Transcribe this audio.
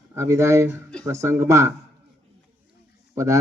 આ વિદાય પ્રસંગમાં પધાર.